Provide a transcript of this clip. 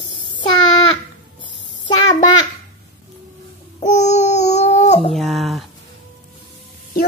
Sa, saba, ku. Iya.